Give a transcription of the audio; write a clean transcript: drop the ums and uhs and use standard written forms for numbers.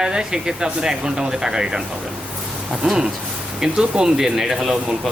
যায় সেক্ষেত্রে আপনারা 1 ঘন্টার মধ্যে টাকা রিটার্ন পাবেন। কিন্তু কম দিয়ে না, এটা হলো মূল কথা।